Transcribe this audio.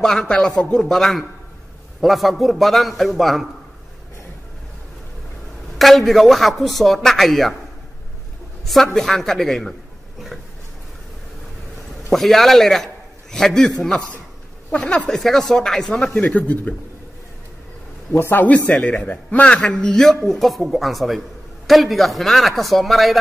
Baahan tahay lafagur badan, lafagur badan ay u baahan tahay. Qalbiga waxaa ku soo dhacaya saddexaan ka dhigayna waxyaala la yidhaha xadiidu nafsi, wax nafta iskaga soo dhacay isla markiina ka gudba, wasaawisaa la yidhahdaa. Maaha niyo uu qofku go'aansaday, qalbiga xumaana ka soo marayda.